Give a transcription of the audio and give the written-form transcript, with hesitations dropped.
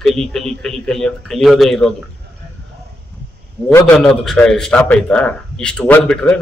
ಕಲಿ ಕಲಿ ಕಲಿ ಕಲಿ ಅಂತ ಕಲಿಯೋದೇ ಇರೋದು. ಓದು ಅನ್ನೋದು ಸ್ಟಾಪ್ ಆಯ್ತಾ? ಇಷ್ಟು ಓದ್ಬಿಟ್ರೆ.